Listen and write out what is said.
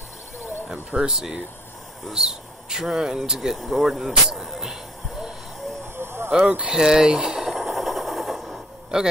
And Percy was trying to get Gordon's... Okay.